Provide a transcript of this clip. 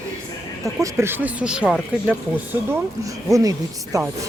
Також прийшли сушарки для посуду. Вони йдуть стать.